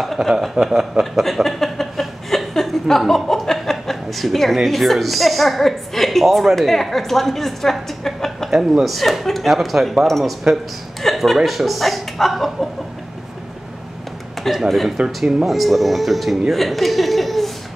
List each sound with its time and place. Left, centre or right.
0.0 s speech: centre
1.2 s a sound: centre
4.6 s speech: centre
8.5 s speech: centre
11.0 s a sound: centre
11.3 s speech: centre
14.5 s speech: centre
15.0 s speech: right
15.4 s speech: centre